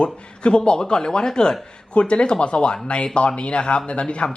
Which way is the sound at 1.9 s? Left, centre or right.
Left.